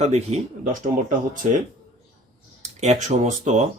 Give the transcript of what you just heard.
দেখি, 10 নম্বরটা হচ্ছে এক সমস্ত।